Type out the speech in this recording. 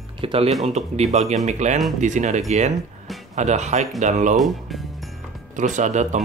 Kita lihat untuk di bagian mic line, di sini ada gain, ada high dan low. Terus ada